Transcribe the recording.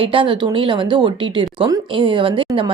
லைட்டாக அந்த துணியில் வந்து ஒட்டிட்டு இருக்கும். இதை வந்து இந்த